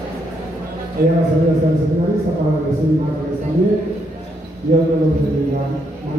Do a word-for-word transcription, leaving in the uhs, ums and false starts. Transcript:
Allá a la salida está el seminarista para bendecir imágenes también. Dios me los bendiga.